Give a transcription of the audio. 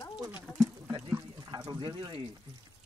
Ui, Kadi, hatong jeli oi.